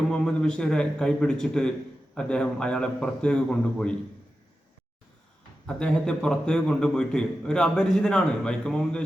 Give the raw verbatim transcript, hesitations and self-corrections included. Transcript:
മുഹമ്മദ് ബഷീറെ കൈപിടിച്ചിട്ട് അദ്ദേഹം അയാളെ പുറത്തേക്ക് കൊണ്ടുപോയി. അദ്ദേഹത്തെ പുറത്തേക്ക് കൊണ്ടുപോയിട്ട്, ഒരു അപരിചിതനാണ് വൈക്കം മുഹമ്മദ്.